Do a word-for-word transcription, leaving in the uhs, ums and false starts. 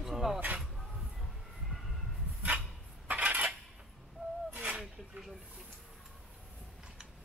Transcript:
Się bała tak. Nie, w porządku.